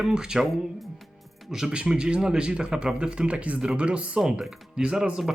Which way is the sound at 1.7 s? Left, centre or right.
Centre.